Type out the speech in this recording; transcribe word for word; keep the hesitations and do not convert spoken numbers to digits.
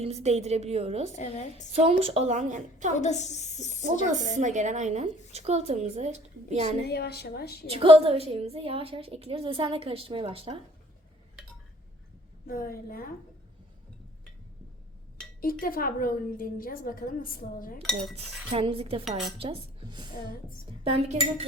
Elimizi değdirebiliyoruz. Evet. Soğumuş olan, yani tam O da oda ısısına gelen aynen çikolatamızı, yani Yani yavaş yavaş çikolata ve şeyimizi yavaş yavaş ekliyoruz ve sen de karıştırmaya başla. Böyle. İlk defa brownie deneyeceğiz. Bakalım nasıl olacak. Evet. Kendimiz ilk defa yapacağız. Evet. Ben bir kere.